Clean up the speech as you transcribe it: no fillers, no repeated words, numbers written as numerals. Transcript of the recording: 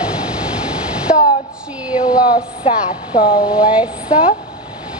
Točilo sa koleso.